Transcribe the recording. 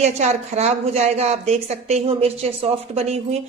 अचार खराब हो जाएगा। आप देख सकते हो मिर्चें सॉफ्ट बनी हुई।